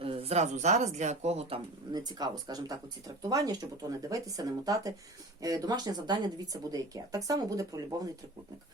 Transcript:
Зразу зараз, для кого там не цікаво, скажімо так, оці трактування, щоб ото не дивитися, не мотати. Домашнє завдання, дивіться, буде яке. Так само буде про любовний трикутник.